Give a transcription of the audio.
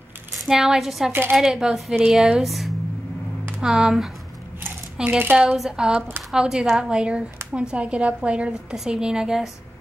Now I just have to edit both videos and get those up. I'll do that later, once I get up later this evening, I guess.